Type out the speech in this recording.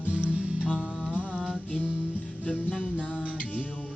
หากินจนนั่งหน้าเหี่ยว